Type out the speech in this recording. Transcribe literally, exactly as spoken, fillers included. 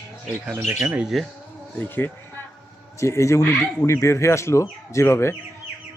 এইখানে দেখেন, এই যে দেখে যে এই যে উনি উনি বের হয়ে আসলো যেভাবে।